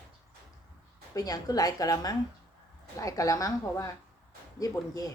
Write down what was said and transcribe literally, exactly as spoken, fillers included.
เป็นอย่างคือหลายกะละมัง หลายกะละมังเพราะว่า ยายบนแยก